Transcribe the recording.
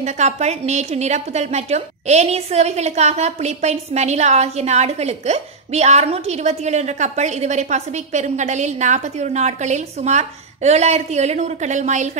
இந்த கப்பல் நேற்று நிரப்புதல் மற்றும் ஏனைய சேவைகளுக்காக பிலிப்பைன்ஸ், மணிலா ஆகிய நாடுகளுக்கு V627 என்ற கப்பல் இதுவரை பசிபிக் பெருங்கடலில் 41 நாட்களில் சுமார் 7700 கடல் மைல்கள்.